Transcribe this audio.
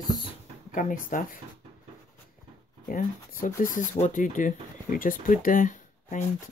Gummy stuff. Yeah, so this is what you do. You just put the paint.